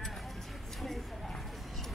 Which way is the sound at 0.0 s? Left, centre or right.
Centre.